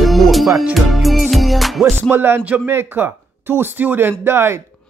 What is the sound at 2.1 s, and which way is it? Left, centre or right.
A man's voice, right.